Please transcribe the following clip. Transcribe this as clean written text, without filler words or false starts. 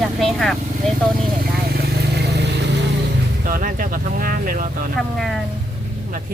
ຢາກໃຫ້ຮັບໃນໂຕນີ້ໃຫ້ໄດ້. ตอนนั้นเจ้าก็ทำงานแม่นบ่ตอนนั้น ทำงาน มาท